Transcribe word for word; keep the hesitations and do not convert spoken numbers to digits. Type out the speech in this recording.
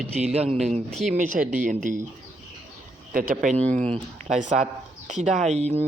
จีเรื่องหนึ่งที่ไม่ใช่ ดี แอนด์ ดี แต่จะเป็น ไลซัสที่ได้